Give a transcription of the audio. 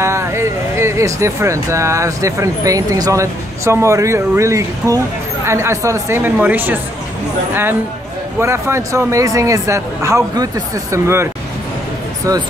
Is different, has different paintings on it. Some are really, really cool, and I saw the same in Mauritius. And what I find so amazing is that how good the system works. So it's